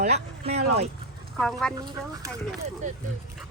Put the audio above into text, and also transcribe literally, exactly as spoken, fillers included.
แล้วไม่อร่อย ของวันนี้แล้วใครเหยียบหอย